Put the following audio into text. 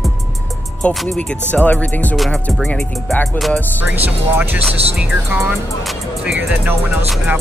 Hopefully we could sell everything so we don't have to bring anything back with us. Bring some watches to SneakerCon. Figure that no one else would have.